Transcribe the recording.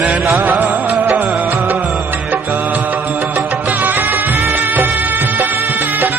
Nayaka.